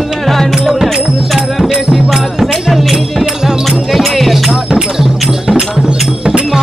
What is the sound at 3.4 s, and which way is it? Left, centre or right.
Music, centre.